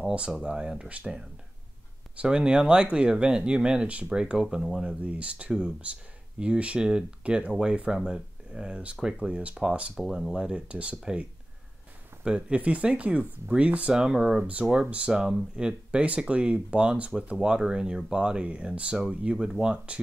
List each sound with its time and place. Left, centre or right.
0.0 s speech: centre
4.6 s speech: centre
4.8 s speech: right
9.9 s speech: centre
12.3 s speech: centre
14.4 s speech: centre